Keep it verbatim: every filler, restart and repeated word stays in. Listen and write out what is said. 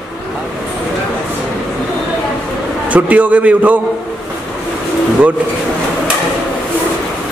छुट्टी हो गई भी, उठो। गुड।